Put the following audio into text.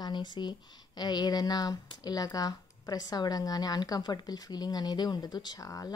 అనేసి ఏదైనా ఇలాగా ప్రెస్ అవ్వడం కానీ అన్కంఫర్టబుల్ ఫీలింగ్ అనేది ఉండదు. చాలా.